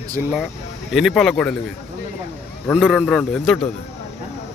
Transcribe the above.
జిల్లా. ఎన్ని పళ్ళ కోడలు ఇవి? 2 2 2. ఎంత ఉంటుంది?